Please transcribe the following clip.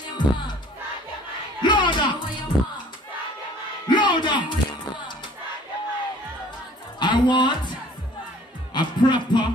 Louder! Louder! I want a proper.